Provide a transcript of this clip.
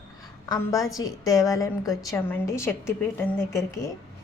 అంబాజీ దేవాలయంకి వచ్చామండి, శక్తిపీఠం దగ్గరికి.